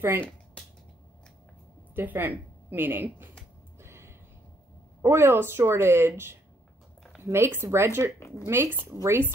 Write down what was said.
Different meaning. Oil shortage makes racer.